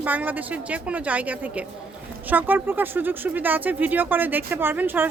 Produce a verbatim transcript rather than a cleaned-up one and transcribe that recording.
বাংলাদেশের যে কোনো জায়গা থেকে। সকল প্রকার সুযোগ সুবিধা আছে, ভিডিও কলে দেখতে পারবেন। সরাসরি।